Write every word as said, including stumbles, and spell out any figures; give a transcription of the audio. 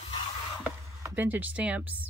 Vintage stamps.